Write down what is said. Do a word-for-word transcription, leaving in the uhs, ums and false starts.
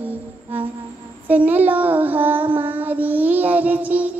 बार सुन लो हमारी अर्जी।